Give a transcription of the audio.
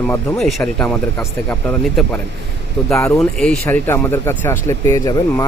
মাধ্যমে এই শাড়িটা আমাদের কাছ থেকে আপনারা নিতে পারেন। তো দারুণ এই শাড়িটা আমাদের কাছে আসলে পেয়ে যাবেন।